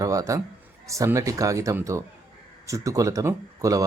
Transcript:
తర్వాత సన్నటి కాగితంతో చుట్టుకొలతను కొలవాలి.